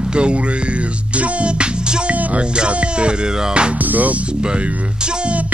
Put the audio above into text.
Throw ass nigga. I got $30 cups, baby.